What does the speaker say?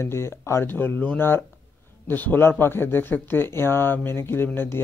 और जो लूनार जो सोलर पार्क है देख सकते हैं, यहाँ मिनी क्लिप ने दिया।